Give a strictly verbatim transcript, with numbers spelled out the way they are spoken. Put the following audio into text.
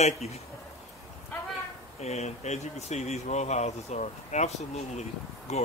Thank you. And as you can see, these row houses are absolutely gorgeous.